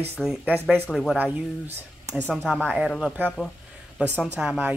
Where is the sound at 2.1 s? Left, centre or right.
Centre.